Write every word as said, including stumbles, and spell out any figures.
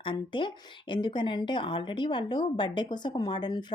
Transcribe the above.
అంతే. ఎందుకనంటే ఆల్రెడీ వాళ్ళు బర్త్డే కోసం ఒక మోడర్న్.